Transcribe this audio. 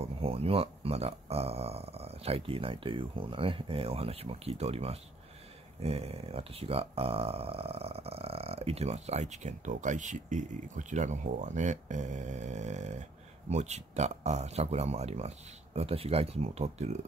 の方にはまだ咲いていないというふうなね、お話も聞いております。私がいてます愛知県東海市、こちらの方はね、もう散った桜もあります。私がいつも撮ってる。